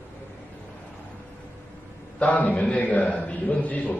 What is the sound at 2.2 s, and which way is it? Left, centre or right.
A man's voice, left.